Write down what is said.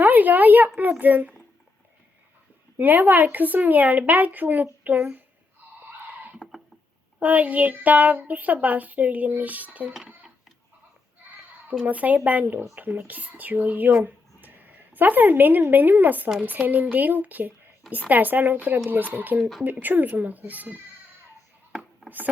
Hala yapmadın. Ne var kızım yani, belki unuttum. Hayır, daha bu sabah söylemiştin. Bu masaya ben de oturmak istiyorum. Zaten benim masam, senin değil ki. İstersen oturabilirsin. Kim, üçümüzün masası.